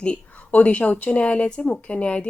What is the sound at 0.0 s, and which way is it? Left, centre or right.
Speech, left.